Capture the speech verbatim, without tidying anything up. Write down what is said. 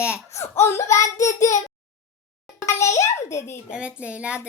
Onu ben dedim. Ben Leyla mı dediydim? Evet, Leyla.